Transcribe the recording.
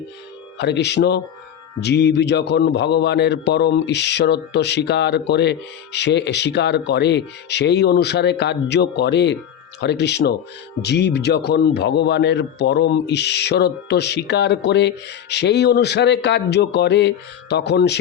হরে কৃষ্ণ। জীব যখন ভগবানের পরম ঈশ্বরত্ব স্বীকার করে, সেই অনুসারে কার্য করে। হরে কৃষ্ণ। জীব যখন ভগবানের পরম ঈশ্বরত্ব স্বীকার করে সেই অনুসারে কার্য করে, তখন।